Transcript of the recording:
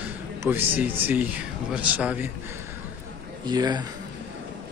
По всій цій Варшаві є.